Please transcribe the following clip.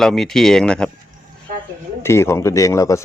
เรามีที่เองนะครับ ที่ของตนเองเราก็